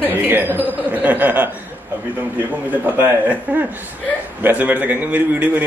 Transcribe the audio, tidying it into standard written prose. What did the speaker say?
ठीक है। अभी तुम ठीक हो, मुझे पता है। वैसे मेरे से कहेंगे मेरी वीडियो।